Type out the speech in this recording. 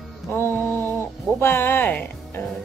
모발.